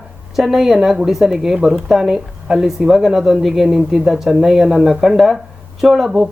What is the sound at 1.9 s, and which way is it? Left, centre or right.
Speech, centre.